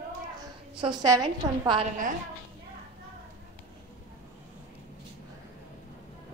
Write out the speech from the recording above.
So seventh one பாருங்கள்.